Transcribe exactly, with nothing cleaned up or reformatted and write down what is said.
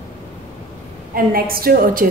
And next వచ్చేసి.